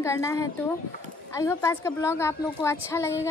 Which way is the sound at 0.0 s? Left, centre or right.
Centre.